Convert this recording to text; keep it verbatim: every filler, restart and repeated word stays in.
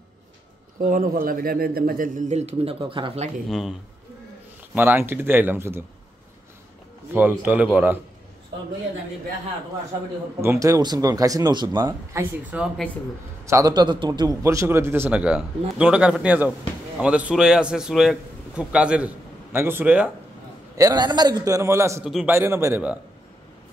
কোন বললাম এটা দিল তুমি না খারাপ লাগে। হুম, মার আংটিটি দিয়ে আইলাম শুধু, ফল টলে ভরা। ঘুম থেকে উঠছেন কখন? খাইছেন না ওষুধ মা? খাইছি, সব খাইছি। চাদরটা তো তুমি পরিষ্কার করে দিতেছে না কা? দুটো কার্পেট নিয়ে যাও। আমাদের সুরাইয়া আছে, সুরাইয়া খুব কাজের না গো সুরাইয়া? এরা না মারে কিন্তু এরা ময়লা আছে তো, তুমি বাইরে না বাইরে বা।